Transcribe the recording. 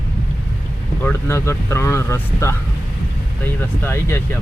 વડનગર ત્રણ રસ્તા, ત્રણ રસ્તા આવી જાય છે.